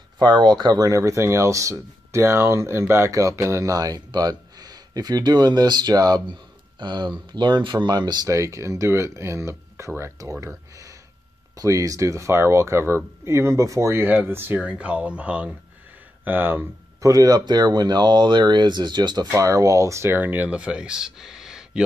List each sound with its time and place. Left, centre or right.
0.5 s speech: right
3.1 s speech: right
6.8 s speech: right
8.3 s speech: right
10.7 s a sound: right
11.5 s speech: right
14.0 s speech: right
14.6 s speech: centre
16.3 s speech: right
17.0 s speech: right
19.3 s speech: right
20.1 s speech: right
20.4 s speech: centre